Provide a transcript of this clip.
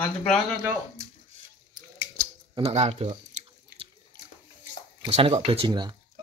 Mantep banget, Cok. Enak ra, Dok. Rasane kok bajing ra?